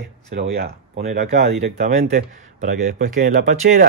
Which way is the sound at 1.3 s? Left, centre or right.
Centre.